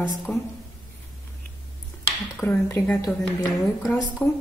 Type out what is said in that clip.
Откроем, приготовим белую краску.